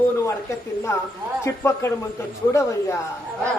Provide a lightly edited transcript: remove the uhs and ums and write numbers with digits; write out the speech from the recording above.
నువ్వు అడక తిన్నా చిప్పక్కడమంత చూడవయ్యా.